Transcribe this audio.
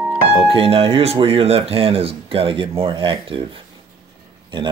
Okay, now here's where your left hand has got to get more active. And